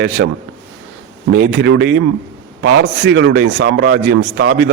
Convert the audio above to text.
ശേഷം മേദ്യരുടെയും പാർസികളുടെയും സാമ്രാജ്യം സ്ഥാപിതം.